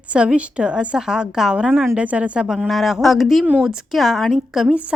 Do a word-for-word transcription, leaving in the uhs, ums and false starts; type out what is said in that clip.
चविष्ट असा हा गावरान अंड्याचा रस्सा बघणार आहोत. अगदी मोजक्या आणि कमी.